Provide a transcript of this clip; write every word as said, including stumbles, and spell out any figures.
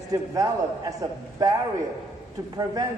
Developed as a barrier to prevent.